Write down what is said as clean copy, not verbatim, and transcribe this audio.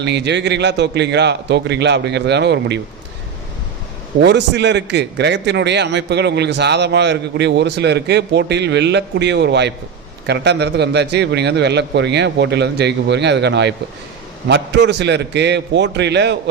நீங்கள் ஜெயிக்கிறீங்களா தோக்குறீங்களா அப்படிங்கிறதுக்கான ஒரு முடிவு. ஒரு சிலருக்கு கிரகத்தினுடைய அமைப்புகள் உங்களுக்கு சாதகமாக இருக்கக்கூடிய ஒரு சிலருக்கு போட்டியில் வெல்லக்கூடிய ஒரு வாய்ப்பு. கரெக்டாக அந்த இடத்துக்கு வந்தாச்சு, இப்போ நீங்கள் வந்து வெல்ல போகிறீங்க, போட்டியில் வந்து ஜெயிக்க போகிறீங்க, அதுக்கான வாய்ப்பு. மற்றொரு சிலருக்கு போட்டியில்